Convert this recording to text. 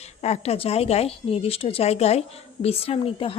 একটা জায়গায়, নির্দিষ্ট জায়গায় বিশ্রাম নিতে হয়।